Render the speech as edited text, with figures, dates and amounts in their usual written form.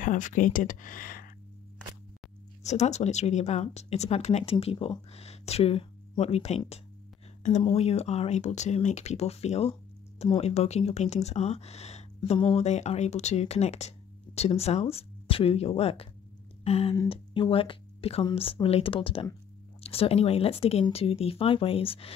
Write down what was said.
Have created. So that's what it's really about. It's about connecting people through what we paint. And the more you are able to make people feel, the more evoking your paintings are, the more they are able to connect to themselves through your work. And your work becomes relatable to them. So anyway, let's dig into the 5 ways.